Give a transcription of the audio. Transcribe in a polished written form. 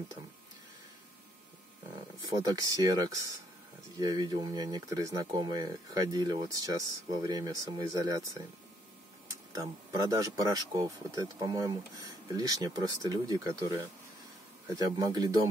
Там фотоксерокс. Я видел, у меня некоторые знакомые ходили вот сейчас во время самоизоляции. Там продажа порошков. Вот это, по-моему, лишнее. Просто люди, которые хотя бы могли дома.